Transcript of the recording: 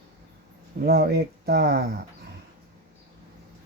ลาวเอ็กต้า